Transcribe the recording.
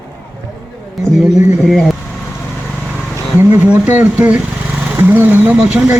നമ്മൾ ഫോട്ടോ എടുത്ത് നല്ല ഭക്ഷണം.